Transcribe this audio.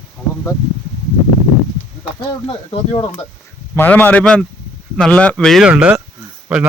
അതുണ്ട്, കപ്പയുണ്ട്, 8-10 ചോടുണ്ട്. മഴ മാറിയപ്പം നല്ല വെയിലുണ്ട്. പക്ഷെ.